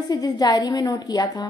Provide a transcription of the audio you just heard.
इसे जिस डायरी में नोट किया था।